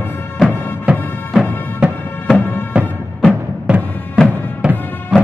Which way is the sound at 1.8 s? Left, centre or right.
Right.